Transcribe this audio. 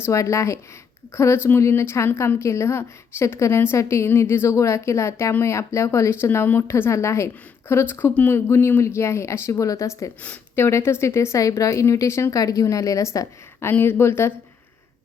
वाढला आहे. खरंच मुलीनं छान काम केलं हं. शेतकऱ्यांसाठी निधी जो गोळा केला त्यामुळे आपल्या कॉलेजचं नाव मोठं झालं आहे. खरंच खूप गुणी मुलगी आहे, अशी बोलत असते. तेवढ्यातच तिथे साहेबराव इन्व्हिटेशन कार्ड घेऊन आलेले असतात आणि बोलतात.